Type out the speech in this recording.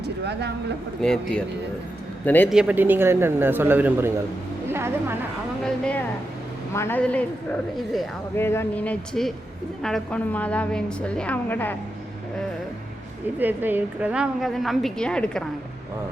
5 ரூபா தான் அவங்கள பொறுத்த. நேர்த்தி. இந்த நேர்த்தியை பற்றி நீங்கள் என்ன சொல்ல விரும்புகிறீங்க? இல்லை, அது அவங்களுடைய மனதில் இருக்கிற ஒரு இது. அவங்க ஏதோ நினைச்சு இது நடக்கணும் மாதாவேன்னு சொல்லி அவங்களோட இதில் இருக்கிறத அவங்க அதை நம்பிக்கையாக எடுக்கிறாங்க.